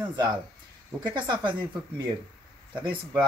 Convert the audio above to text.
Senzala. O que é que essa fazenda foi primeiro? Tá vendo esse buraco?